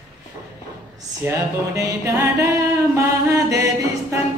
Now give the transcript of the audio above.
स्याबोने डाँडा महादेवी स्थान।